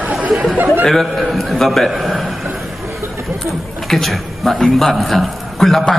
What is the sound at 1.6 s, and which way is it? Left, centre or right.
Speech, centre.